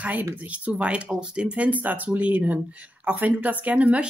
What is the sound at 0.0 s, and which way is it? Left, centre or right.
Speech, right.